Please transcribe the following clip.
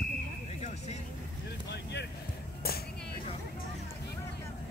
There you go, see? Get it, Blake, get it.